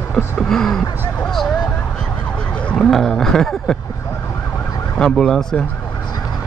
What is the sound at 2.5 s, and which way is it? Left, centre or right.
Vehicle, centre.